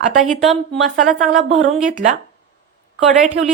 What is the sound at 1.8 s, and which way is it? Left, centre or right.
Speech, right.